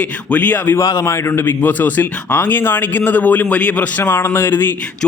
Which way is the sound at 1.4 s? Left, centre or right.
Left.